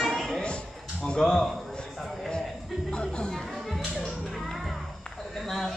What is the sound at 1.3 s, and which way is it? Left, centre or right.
Speech, centre.